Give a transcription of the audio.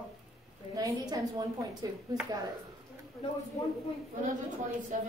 90 times 1.2. Who's got it? No, it's 1.127.